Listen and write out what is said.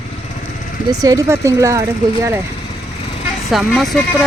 இந்த செடி பார்த்தீங்களா? அட கொய்யால செம்ம சூப்பராக.